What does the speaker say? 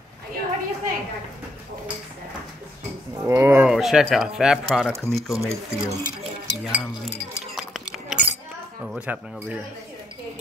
What do you think? Whoa, check out that product Kamiko made for you. Yummy. Oh, what's happening over here?